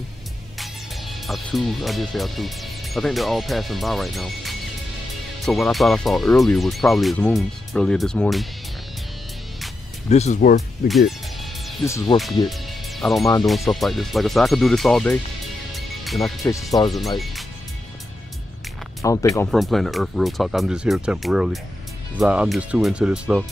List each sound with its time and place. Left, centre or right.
0.6 s speech: centre
10.0 s speech: left
10.9 s music: centre
11.8 s speech: centre
12.4 s music: centre
13.5 s speech: centre
15.7 s music: centre
16.7 s speech: centre
18.9 s speech: centre
19.5 s speech: centre